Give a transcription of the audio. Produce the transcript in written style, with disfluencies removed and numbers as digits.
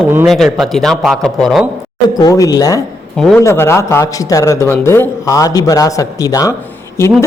உண்மைகள் பற்றி தான் பார்க்க போகிறோம். இந்த கோவிலில் மூலவராக காட்சி தர்றது வந்து ஆதிபராசக்தி தான். இந்த